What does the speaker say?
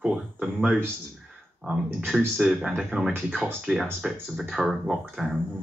The most intrusive and economically costly aspects of the current lockdown.